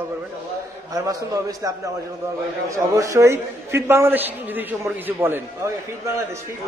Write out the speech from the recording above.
করবেন। আর মাসুম ভাই, অবভিয়াসলি আপনি আমার জন্য দোয়া করবেন। অবশ্যই। ফিট বাংলাদেশ যদি সম্পর্কে কিছু বলেন। ওকে, ফিট বাংলাদেশ, ফিট।